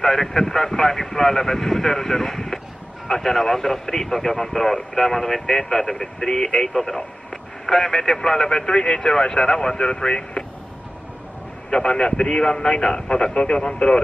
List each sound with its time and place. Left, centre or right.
0.0 s speech: centre
11.7 s speech: centre